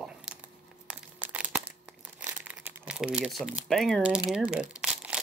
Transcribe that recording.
Hopefully we get some banger in here, but.